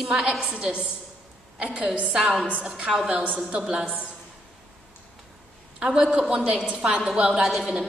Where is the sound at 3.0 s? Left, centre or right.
Right.